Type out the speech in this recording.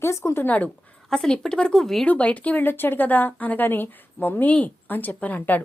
సిగ్గేసుకుంటున్నాడు. అసలు ఇప్పటి వరకు వీడు బయటికి వెళ్ళొచ్చాడు కదా అనగానే మమ్మీ అని చెప్పని అంటాడు.